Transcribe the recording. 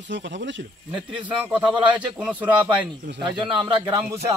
কথা বলেছিল? নেতৃত্বের সঙ্গে কথা বলা হয়েছে, কোনো সুরাহা পায়নি। তাই জন্য আমরা গ্রাম বসে।